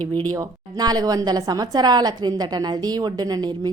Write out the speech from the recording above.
Video. 1400 సంవత్సరాల క్రిందట నదీ ఒడ్డున.